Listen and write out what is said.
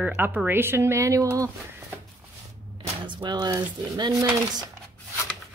Operation manual, as well as the amendment.